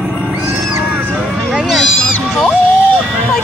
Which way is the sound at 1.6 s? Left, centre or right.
Centre.